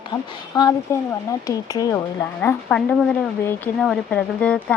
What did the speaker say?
ആദ്യത്തേന്ന് പറഞ്ഞാൽ tea tree ഓയിലാണ്. പണ്ട് മുതലേ ഉപയോഗിക്കുന്ന ഒരു പ്രകൃതിദത്ത.